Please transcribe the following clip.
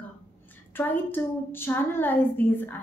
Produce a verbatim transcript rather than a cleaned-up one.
Try to channelize these.